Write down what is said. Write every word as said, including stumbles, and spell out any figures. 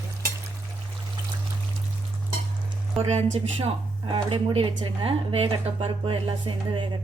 ஒரு அஞ்சு நிமிஷம் அப்படியே மூடி வச்சுருங்க. வேகட்டும், பருப்பு எல்லாம் சேர்ந்து வேகட்டும்.